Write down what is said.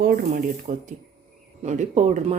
Powder ಮಾಡಿ ಇಟ್ಕೋತೀವಿ. ನೋಡಿ, powder.